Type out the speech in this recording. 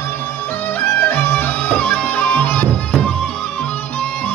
(no speech)